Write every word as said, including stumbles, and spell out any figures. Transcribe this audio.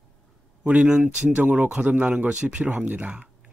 우리는 진정으로 거듭나는 것이 필요합니다.